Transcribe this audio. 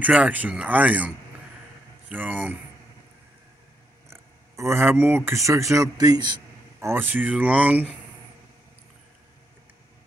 Traction, I am. So we'll have more construction updates all season long.